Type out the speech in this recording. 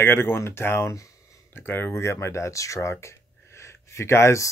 I gotta go into town. I gotta go get my dad's truck. If you guys